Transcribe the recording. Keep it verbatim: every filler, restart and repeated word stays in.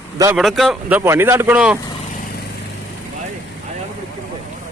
ഇതാ ഇവിടൊക്കെ ഇതാ പണി നടക്കണോ?